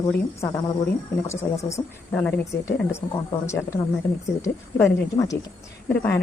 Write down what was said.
പൊടിയും സാധാ മുളക് പൊടിയും പിന്നെ കുറച്ച് സോയാ സോസും ഇത് നന്നായിട്ട് മിക്സ് ചെയ്തിട്ട് 2 സ്പൂൺ കോൺഫ്ലോറും ചേർത്തിട്ട് നന്നായിട്ട് മിക്സ് ചെയ്തിട്ട് ഒരു 15 മിനിറ്റ് മാറ്റി വയ്ക്കാം. എന്നിട്ട് പാൻ.